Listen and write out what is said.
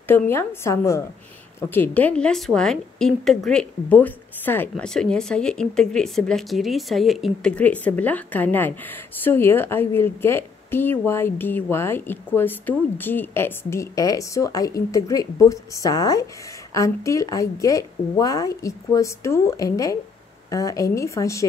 Term yang sama. Okay, then last one, integrate both side. Maksudnya, saya integrate sebelah kiri, saya integrate sebelah kanan. So, here I will get py dy equals to gx dx. So, I integrate both side until I get y equals to and then any function.